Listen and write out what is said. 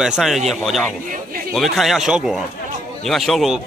130斤，好家伙！我们看一下小狗啊，你看小狗。